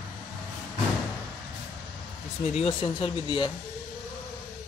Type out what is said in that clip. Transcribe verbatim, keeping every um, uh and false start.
इसमें reverse sensor भी दिया है।